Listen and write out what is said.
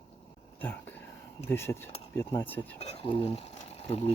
Так, 10-15 хвилин приблизно.